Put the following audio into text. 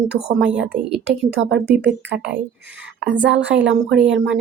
কিন্তু কমাইয়া দেই, এটা কিন্তু আবার বিবেক কাটাই। আর জাল খাইলাম করে এর মানে।